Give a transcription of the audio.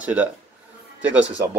是的，这个是什么？